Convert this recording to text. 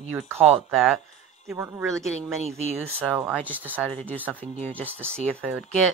You would call it that. They weren't really getting many views, so I just decided to do something new just to see if it would get.